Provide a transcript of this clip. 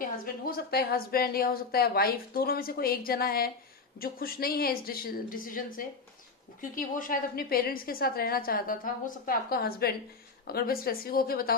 Husband हो सकता है, हस्बैंड या हो सकता है वाइफ, दोनों में से कोई एक जना है जो खुश नहीं है इस डिसीजन से, क्योंकि वो शायद अपने पेरेंट्स के साथ रहना चाहता था। हो सकता है आपका हस्बैंड, अगर मैं स्पेसिफिक होके बताऊं।